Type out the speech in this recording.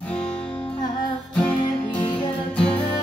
I've carried a